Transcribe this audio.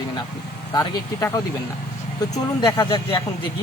দিবেন আপনি, তার আগে একটি টাকাও দিবেন না। তো চলুন দেখা যাক যে এখন যে।